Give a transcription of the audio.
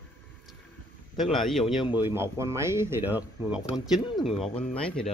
Tức là ví dụ như 11V mấy thì được, 11V 9, 11V mấy thì được.